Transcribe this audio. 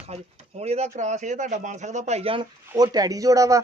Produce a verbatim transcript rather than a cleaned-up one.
اکھاں چ۔ ہن ایہدا کراس ایہہ تہاڈا بن سکدا بھائی جان، اوہ ٹیڈی جوڑا وا۔